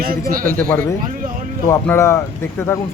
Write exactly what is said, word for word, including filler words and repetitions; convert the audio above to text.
ছিপ ফেলতে পারবে। তো আপনারা দেখতে থাকুন।